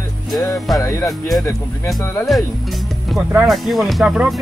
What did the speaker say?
Para ir al pie del cumplimiento de la ley. Encontrar aquí voluntad propia.